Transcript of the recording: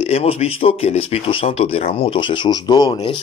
Hemos visto que el Espíritu Santo derramó todos sus dones.